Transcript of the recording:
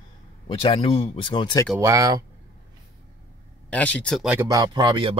which I knew was going to take a while. Actually took like about probably about